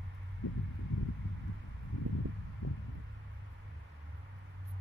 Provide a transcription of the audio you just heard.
(no speech)